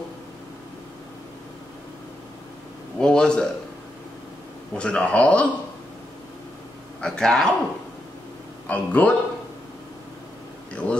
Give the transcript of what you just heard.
What was that? Was it a hog? A cow? A goat? It was.